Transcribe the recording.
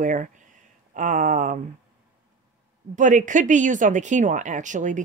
But it could be used on the quinoa, actually,